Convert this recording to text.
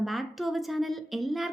Back to our channel. എല്ലാവർക്കും.